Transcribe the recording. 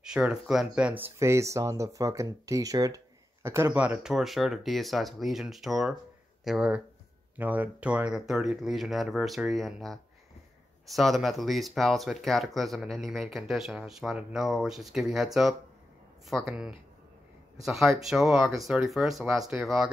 Shirt of Glenn Bent's face on the fucking t-shirt. I could have bought a tour shirt of Deicide's Legion tour. They were, you know, touring the 30th Legion anniversary, and saw them at the Lee's Palace with Cataclysm and Inhumane Condition. I just wanted to know, just give you a heads up. Fucking, it's a hype show, August 31st, the last day of August.